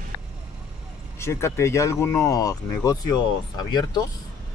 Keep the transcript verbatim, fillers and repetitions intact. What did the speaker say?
Chécate ya algunos negocios abiertos.